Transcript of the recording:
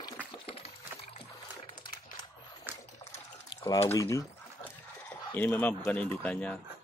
Klawi ini memang bukan indukannya.